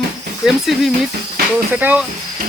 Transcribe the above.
MCV meet, তো সেটাও।